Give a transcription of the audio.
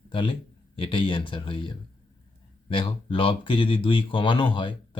তাহলে এটাই অ্যান্সার হয়ে যাবে। দেখো, লবকে যদি 2 কমানো হয়।